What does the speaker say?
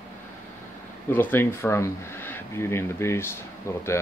Little thing from Beauty and the Beast, little desk.